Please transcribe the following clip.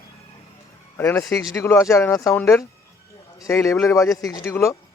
আর এখানে 6Dগুলো আছে আরেনা সাউন্ডের, সেই লেভেলের বাজে 6Dগুলো।